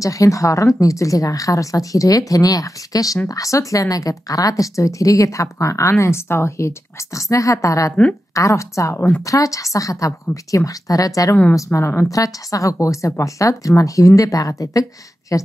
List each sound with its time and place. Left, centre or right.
0.0 s speech: left
7.2 s speech: left
8.9 s a woman's voice: left
9.2 s speech: left
11.5 s speech: left
12.1 s speech: left